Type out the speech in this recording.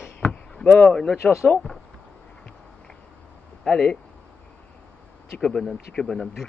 Bon, une autre chanson? Allez. Petit bonhomme, petit bonhomme.